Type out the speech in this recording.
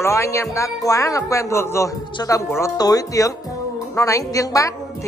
Nó anh em đã quá là quen thuộc rồi, chất âm của nó tối tiếng, nó đánh tiếng bass.